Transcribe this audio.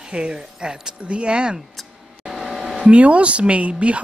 Hair at the end. Mules may be